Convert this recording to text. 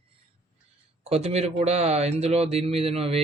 కొత్తిమీర కూడా ఇందులో దీని మీద.